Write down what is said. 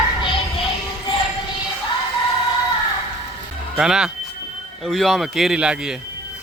કાના, એવું જો આમે કેરી લાગી હે.